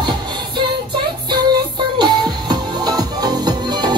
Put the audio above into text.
살짝 설렜어 난.